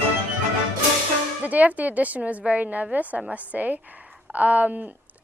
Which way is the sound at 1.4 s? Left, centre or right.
Right.